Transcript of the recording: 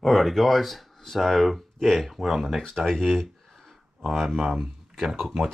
Alrighty guys, so yeah, we're on the next day here. I'm gonna cook my